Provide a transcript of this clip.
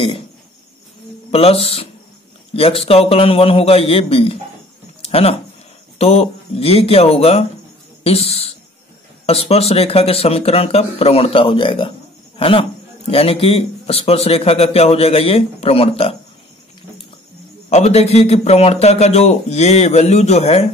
A plus x का अवकलन 1 होगा, ये b, है ना। तो ये क्या होगा, इस स्पर्श रेखा के समीकरण का प्रवणता हो जाएगा, है ना। यानी कि स्पर्श रेखा का क्या हो जाएगा, ये प्रवणता। अब देखिए कि प्रवणता का जो ये वैल्यू जो है।